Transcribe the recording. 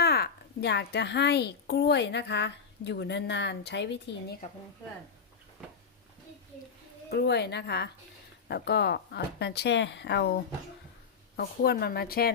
อยากจะให้กล้วยนะคะ อยู่นานๆใช้วิธีนี้ค่ะเพื่อนๆกล้วยนะคะ แล้วก็เอามาแช่เอา ขั้วมันมาแช่